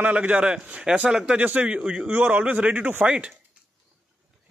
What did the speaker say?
लग जा रहा है। ऐसा लगता है जैसे you are always ready to fight.